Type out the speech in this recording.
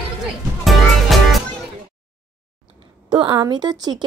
তো আমি তো চিকেন।